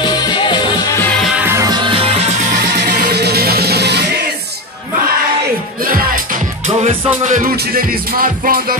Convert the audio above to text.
Dove sono le luci degli smartphone?